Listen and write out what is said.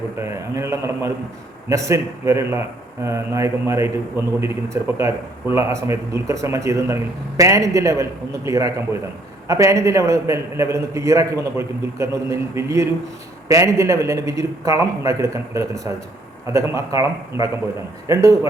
ആയിക്കോട്ടെ, അങ്ങനെയുള്ള നടന്മാരും നസ്ലിൻ വരെയുള്ള നായകന്മാരായിട്ട് വന്നുകൊണ്ടിരിക്കുന്ന ചെറുപ്പക്കാർ ഉള്ള ആ സമയത്ത് Dulquer Salman ചെയ്തതെന്താണെങ്കിൽ pan India level ഒന്ന് ക്ലിയർ ആക്കാൻ പോയതാണ്. ആ pan India level ഒന്ന് ക്ലിയർ ആക്കി വന്നപ്പോഴേക്കും ദുൽഖറിന് ഒരു വലിയൊരു പാൻ ഇന്ത്യൻ ലെവലിൽ തന്നെ വലിയൊരു കളം ഉണ്ടാക്കിയെടുക്കാൻ അദ്ദേഹത്തിന് സാധിച്ചു. അദ്ദേഹം ആ കളം ഉണ്ടാക്കാൻ പോയതാണ്. 2